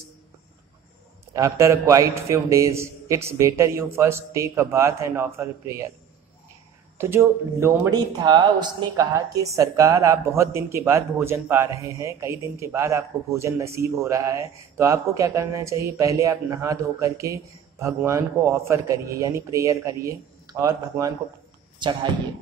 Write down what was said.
After a quite few days, it's better you first take a bath and offer a prayer. तो जो लोमड़ी था उसने कहा कि सरकार, आप बहुत दिन के बाद भोजन पा रहे हैं, कई दिन के बाद आपको भोजन नसीब हो रहा है, तो आपको क्या करना चाहिए, पहले आप नहा धो करके भगवान को ऑफ़र करिए, यानी प्रेयर करिए और भगवान को चढ़ाइए।